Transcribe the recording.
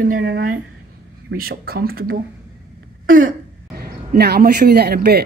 In there tonight, you'll be so comfortable. Now, I'm going to show you that in a bit.